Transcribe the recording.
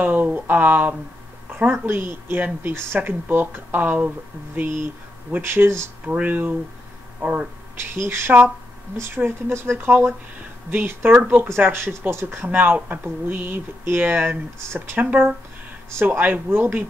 So, currently in the second book of the Witch's Brew or Teashop Mystery, I think that's what they call it. The third book is actually supposed to come out, I believe, in September. So I will be